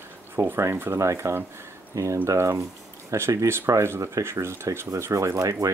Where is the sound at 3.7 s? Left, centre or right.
Right.